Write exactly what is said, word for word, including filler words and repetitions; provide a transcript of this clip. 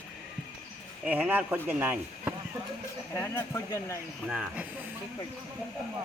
এ হেনার খদ্দের নাই। হ্যাঁ, খোঁজেন নাই। না। ঠিক আছে।